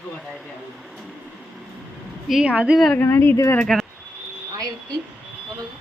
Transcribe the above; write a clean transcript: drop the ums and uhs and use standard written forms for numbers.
ஏய், அது வேற கண்ணாடி, இது வேற கண்ணாடி. 1000 சொல்லுங்க.